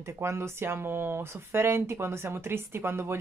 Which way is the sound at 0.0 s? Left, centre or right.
Right.